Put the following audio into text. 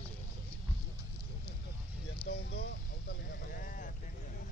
ఎంత ఉందో అవతల.